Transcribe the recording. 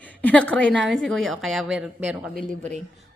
Inakray namin si Kuya, o kaya meron kami libreng.